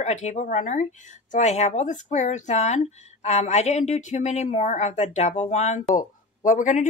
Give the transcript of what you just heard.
A table runner. So I have all the squares done. I didn't do too many more of the double ones. So what we're going to do